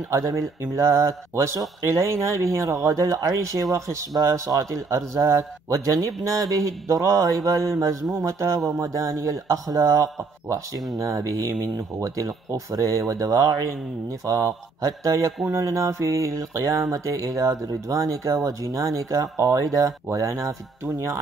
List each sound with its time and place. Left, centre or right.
0.1 s speech: right